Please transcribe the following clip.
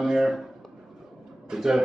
There. It's a